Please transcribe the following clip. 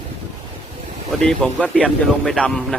พอดีผมก็เตรียมจะลงไปดำนะ